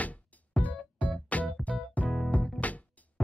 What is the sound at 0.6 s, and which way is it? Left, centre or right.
Music, left.